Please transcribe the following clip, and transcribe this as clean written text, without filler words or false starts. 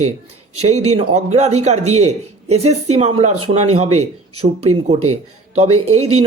সেই দিন অগ্রাধিকার দিয়ে এসএসসি মামলার শুনানি হবে সুপ্রিম কোর্টে। তবে এই দিন।